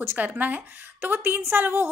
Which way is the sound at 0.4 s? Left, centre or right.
Right.